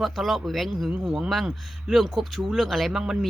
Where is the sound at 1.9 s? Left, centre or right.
Centre.